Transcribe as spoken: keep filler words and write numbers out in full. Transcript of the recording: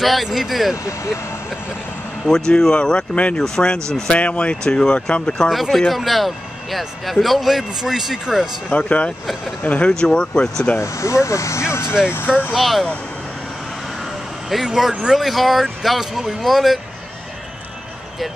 Right, and he did. Would you uh, recommend your friends and family to uh, come to Carnival Kia? Definitely Come down. Yes, definitely. Don't leave before you see Chris. Okay. And who'd you work with today? We worked with you today, Kurt Lyle. He worked really hard, got us what we wanted. Did.